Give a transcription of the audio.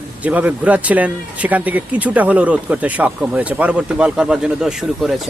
যেভাবে ঘুরাচ্ছিলেন সেখান থেকে কিছুটা হলেও রোধ করতে সক্ষম হয়েছে। পরবর্তী বল করবার জন্য দোষ শুরু করেছে।